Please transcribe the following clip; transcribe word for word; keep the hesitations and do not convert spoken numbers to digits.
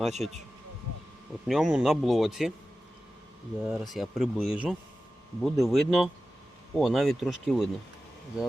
Значить, от в ньому на блоці. Зараз я приближу. Буде видно. О, навіть трошки видно. Зараз.